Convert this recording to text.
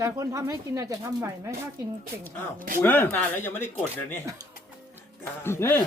แต่คนทำให้กินอาจจะทำไหวไหมถ้ากินเก่งขนาดนี้ คุยตั้งนานแล้วยังไม่ได้กดเลยเนี่ย นี่